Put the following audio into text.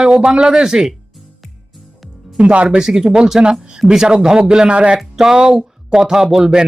ও বাংলাদেশি, কিন্তু আর বেশি কিছু বলছে না। বিচারক ধমক দিলেন, আর একটাও কথা বলবেন।